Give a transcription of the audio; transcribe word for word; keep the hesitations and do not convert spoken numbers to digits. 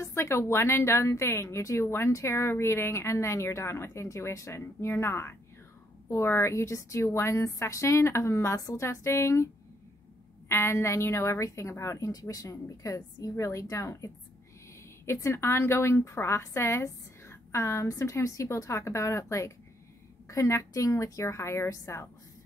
Just like a one and done thing. You do one tarot reading and then you're done with intuition. You're not. Or you just do one session of muscle testing and then you know everything about intuition, because you really don't. It's, it's an ongoing process. Um, sometimes people talk about it like connecting with your higher self.